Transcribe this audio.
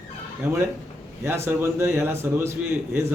त्यामुळे या सर्बंध याला सर्वस्वी हे.